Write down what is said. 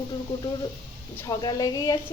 কুটুর কুটুর ঝগড়া লেগেই আছে।